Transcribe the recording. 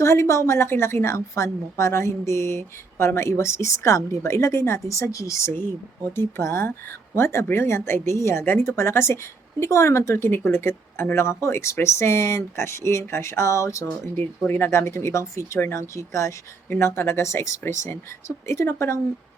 So, halimbawa malaki-laki na ang fund mo para maiwas scam, 'di ba? Ilagay natin sa GSave. O, 'di ba? What a brilliant idea. Ganito pala kasi hindi ko nga naman 'to kinikulikot, ano lang ako, express send, cash in, cash out. So, hindi ko rin ginagamit yung ibang feature ng GCash. Yun lang talaga sa express send. So, ito na palang.